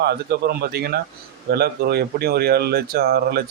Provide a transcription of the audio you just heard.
அதுக்கப்புறம் பார்த்தீங்கன்னா விலை எப்படியும் ஒரு 7 லட்சம் 6.5 லட்சம்.